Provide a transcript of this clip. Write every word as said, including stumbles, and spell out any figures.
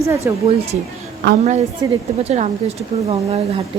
আছো বলছি, আমরা এসেছি দেখতে পাচ্ছ রামকৃষ্ণপুর গঙ্গার ঘাটে।